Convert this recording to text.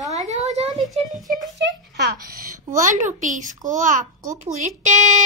आ जाओ, आ जाओ, नीचे नीचे नीचे। हाँ, 1 रुपीज को आपको पूरे 10।